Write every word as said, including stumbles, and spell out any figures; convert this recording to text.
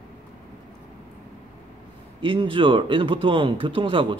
Injury 얘는 보통 교통사고죠.